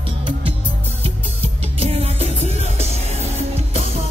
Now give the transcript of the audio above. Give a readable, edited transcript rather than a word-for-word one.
Can I get to the?